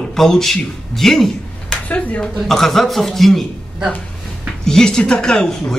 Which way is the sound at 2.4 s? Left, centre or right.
Centre.